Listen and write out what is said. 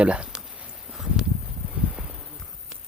Hele.